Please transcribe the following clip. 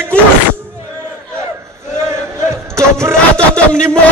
Το πρώτο το μνημόνιο.